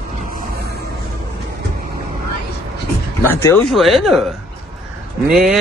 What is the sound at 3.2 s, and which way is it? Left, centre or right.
Speech, centre.